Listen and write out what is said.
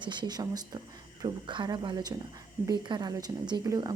সেই সমস্ত প্রভু খারাপ আলোচনা, বেকার আলোচনা, যেগুলো।